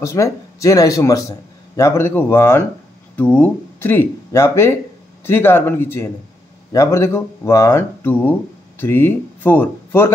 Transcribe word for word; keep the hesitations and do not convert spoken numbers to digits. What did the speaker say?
उसमें chain isomers हैं। यहाँ पर देखो one two three, यहाँ पे थ्री कार्बन की चेन है। यहाँ पर देखो one two three four, four.